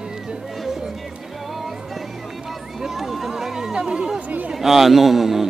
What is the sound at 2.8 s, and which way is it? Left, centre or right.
Chatter, centre.